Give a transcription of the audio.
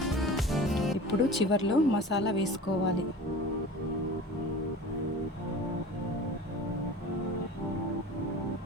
ఇప్పుడు చివర్లో మసాలా వేసుకోవాలి.